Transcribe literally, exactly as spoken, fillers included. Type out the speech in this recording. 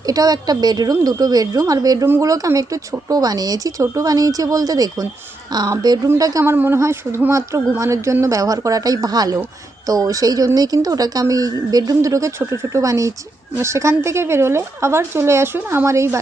এটাও একটা বেডরুম, দুটো বেডরুম। আর বেডরুমগুলোকে আমি একটু ছোটো বানিয়েছি। ছোটো বানিয়েছি বলতে দেখুন, বেডরুমটাকে আমার মনে হয় শুধুমাত্র ঘুমানোর জন্য ব্যবহার করাটাই ভালো। তো সেই জন্যেই কিন্তু ওটাকে আমি বেডরুম দুটোকে ছোটো ছোটো বানিয়েছি। সেখান থেকে বেরোলে আবার চলে আসুন আমার এই।